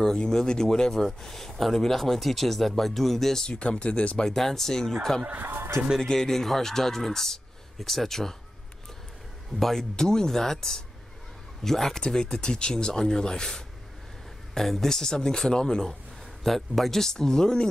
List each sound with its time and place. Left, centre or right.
0.0 s speech: centre
3.4 s speech: left
4.2 s speech: centre
6.1 s speech: centre
9.6 s speech: centre
16.4 s speech: centre